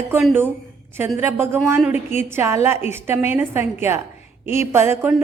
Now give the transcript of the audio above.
11 చంద్రభగవానుడికి చాలా ఇష్టమైన సంఖ్య. ఈ 11.